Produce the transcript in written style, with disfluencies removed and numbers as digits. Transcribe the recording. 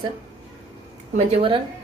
म्हणजे वरण.